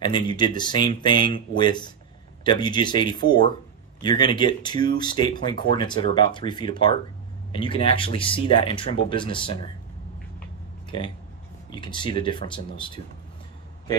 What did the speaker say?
And then you did the same thing with WGS 84, you're going to get two state plane coordinates that are about 3 feet apart. And you can actually see that in Trimble Business Center. Okay, you can see the difference in those two. Okay.